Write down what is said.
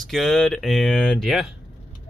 Good, and yeah.